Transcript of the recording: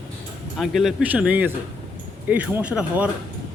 আঙ্কেলের পিস্টন ভেঙে গেছে। এই সমস্যাটা হওয়ার